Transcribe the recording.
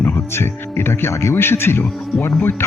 হচ্ছে। এটা কি আগেও এসেছিল? Ward boy.